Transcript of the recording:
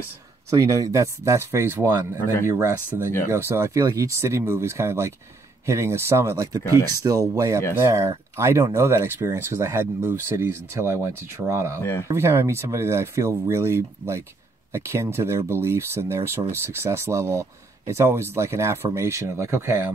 So, you know, that's phase one, and then you rest and then you go. So I feel like each city move is kind of like hitting a summit, like the peak's still way up there. I don't know that experience because I hadn't moved cities until I went to Toronto. Yeah. Every time I meet somebody that I feel really like akin to their beliefs and their sort of success level, it's always like an affirmation of like, okay,